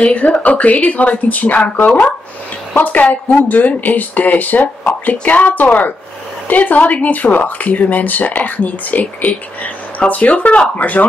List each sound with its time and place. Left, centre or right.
0.0 s speech: left